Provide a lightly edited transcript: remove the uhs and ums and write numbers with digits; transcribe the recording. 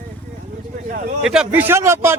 এটা বিশাল ব্যাপার।